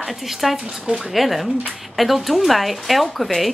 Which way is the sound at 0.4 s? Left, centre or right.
Centre.